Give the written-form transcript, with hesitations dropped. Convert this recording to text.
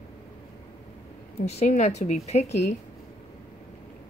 You seem not to be picky.